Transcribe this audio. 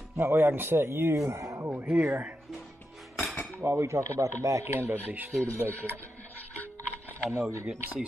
That way I can set you over here while we talk about the back end of the Studebaker. I know you're getting to see